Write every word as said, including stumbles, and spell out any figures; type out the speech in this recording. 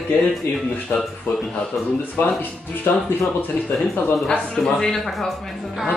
Geldebene stattgefunden hat. Also und es war, ich, du standst nicht hundertprozentig dahinter, sondern du hast es gemacht. Die Seele verkauft, meinst du? Ja,